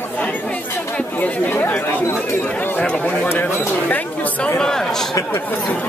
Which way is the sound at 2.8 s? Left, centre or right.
Centre.